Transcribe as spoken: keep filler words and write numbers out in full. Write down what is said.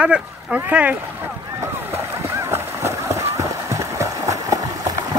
Okay.